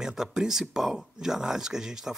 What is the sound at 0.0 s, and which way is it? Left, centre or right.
Speech, centre.